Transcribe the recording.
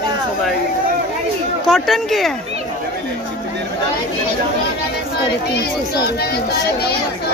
Cotton के है। 350, 350।